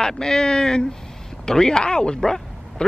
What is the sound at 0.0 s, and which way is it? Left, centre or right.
Speech, centre.